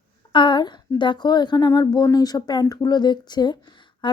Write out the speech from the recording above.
আর দেখো এখানে আমার বোন এইসব প্যান্টগুলো দেখছে। আর।